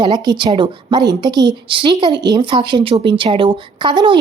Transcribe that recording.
ఝలక్కిచ్చాడు. మరి ఇంతకీ శ్రీకర్ ఏం సాక్ష్యం చూపించాడు? కథలో?